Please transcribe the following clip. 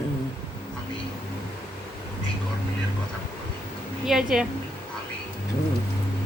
আমি এই গরমিলের কথা কোনোদিন কি হয়েছে? আমি।